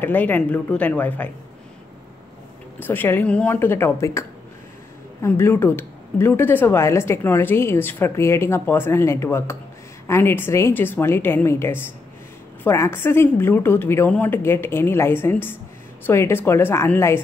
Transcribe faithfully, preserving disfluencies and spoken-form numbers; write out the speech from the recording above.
Satellite and Bluetooth and Wi-Fi. So shall we move on to the topic? Um, Bluetooth. Bluetooth is a wireless technology used for creating a personal network, and its range is only ten meters. For accessing Bluetooth, we don't want to get any license, so it is called as unlicensed.